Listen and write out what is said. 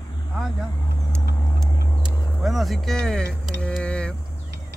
Ah, ya. Bueno, así que.